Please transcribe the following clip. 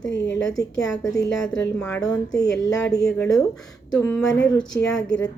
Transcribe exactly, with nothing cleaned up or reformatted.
ಹೇಳೋದಕ್ಕೆ ಆಗೋದಿಲ್ಲ. ಅದರಲ್ಲಿ ಮಾಡುವಂಥ ಎಲ್ಲ ಅಡುಗೆಗಳು ತುಂಬಾ ರುಚಿಯಾಗಿರುತ್ತೆ.